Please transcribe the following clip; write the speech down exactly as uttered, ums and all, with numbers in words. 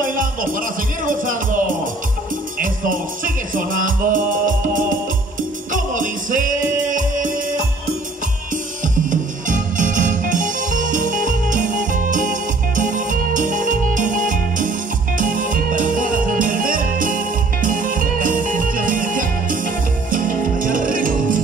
Bailando para seguir gozando. Esto sigue sonando. Como dice. Y para todas las enfermeras de acá de Extensión Cachaco, allá arriba.